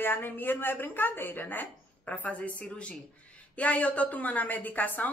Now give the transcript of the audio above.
Anemia não é brincadeira, né? Para fazer cirurgia. E aí eu tô tomando a medicação.